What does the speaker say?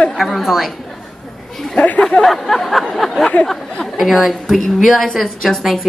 Everyone's all like, and you're like, but you realize it's just Thanksgiving.